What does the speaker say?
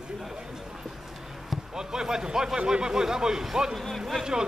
Pojď, pojď, Paťo, pojď, pojď, pojď, pojď, pojď, zabojuj, pojď, ešte.